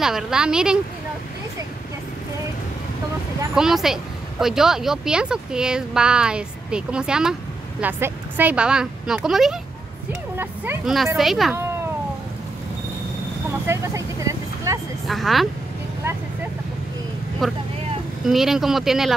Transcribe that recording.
La verdad, miren. Y nos dicen que ¿cómo se llama? ¿Cómo se? Pues yo pienso que es, va, ¿cómo se llama? La ceiba, va. No, ¿cómo dije? Sí, una ceiba. Una ceiba. No, como ceibas hay diferentes clases. Ajá. ¿Qué clase es esta? Porque esta vea. Miren cómo tiene la